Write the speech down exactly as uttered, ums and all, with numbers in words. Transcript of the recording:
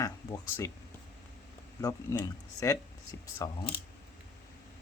บวก สิบ ลบ หนึ่ง เซต สิบสอง